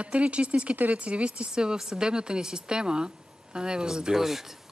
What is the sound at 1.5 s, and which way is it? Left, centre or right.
A woman's voice, centre.